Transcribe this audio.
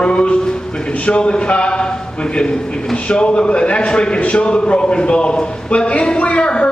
Bruise, we can show the cut, we can show an x-ray can show the broken bone. But if we are hurt